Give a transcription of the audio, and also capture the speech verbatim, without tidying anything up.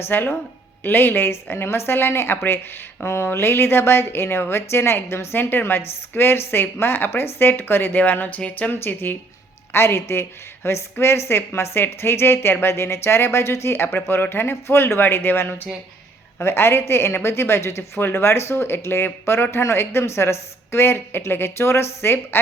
મસાલો લઈ લઈશ અને મસાલાને આપણે લઈ લીધા બાદ એને વચ્ચેના એકદમ સેન્ટરમાં જ સ્ક્વેર શેપમાં આપણે સેટ કરી દેવાનો છે ચમચીથી આ રીતે. હવે સ્ક્વેર શેપમાં સેટ થઈ જાય ત્યારબાદ એને ચારે બાજુથી આપણે પરોઠાને ફોલ્ડ વાળી દેવાનું છે. હવે આ રીતે એને બધી બાજુથી ફોલ્ડ વાળશું એટલે પરોઠાનો એકદમ સરસ સ્ક્વેર એટલે કે ચોરસ શેપ.